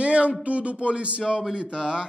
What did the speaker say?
Do policial militar.